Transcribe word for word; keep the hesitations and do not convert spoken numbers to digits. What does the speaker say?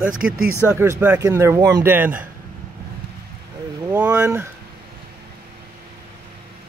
Let's get these suckers back in their warm den. There's one.